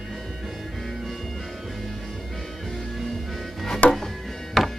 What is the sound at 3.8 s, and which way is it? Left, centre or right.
Chopping, left.